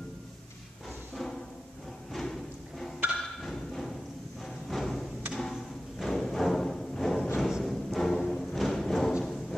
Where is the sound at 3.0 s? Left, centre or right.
Right.